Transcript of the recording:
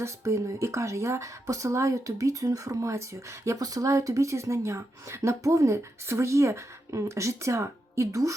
За спиною і каже: "Я посилаю тобі цю інформацію, я посилаю тобі ці знання, наповни своє життя і душу".